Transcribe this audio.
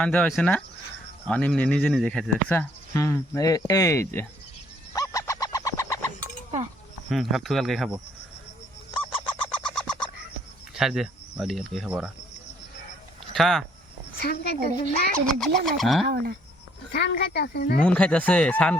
দেওয়া হয়েছে না, অনিমনি নিজে নিজে খাইতে দেখছা। এই যে। হাত কালকে খাবো, ছাড় দে বাড়ি, কালকে খাবো ওরা। খা। হ্যাঁ? মুন খাইতেছে সান।